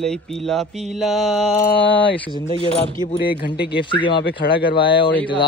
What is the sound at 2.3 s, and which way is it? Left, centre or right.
Speech, left.